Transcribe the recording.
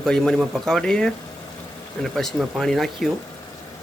એમાં પકાવવા દઈએ અને પછી એમાં પાણી નાખ્યું.